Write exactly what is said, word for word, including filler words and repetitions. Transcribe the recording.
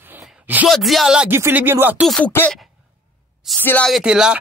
Jodi a la, Guy Philippe gen dwa tou fouke, si l arete la.